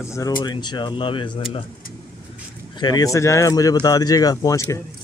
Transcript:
ज़रूर इंशाअल्लाह बिइज़्निल्लाह। खैरियत से जाएँ और मुझे बता दीजिएगा पहुँच के।